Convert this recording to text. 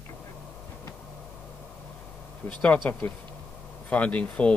So we start off with finding four